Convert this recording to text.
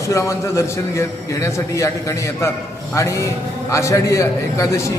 परशुरामांचं दर्शन घेण्यासाठी या ठिकाणी येतात आणि आषाढी एकादशी.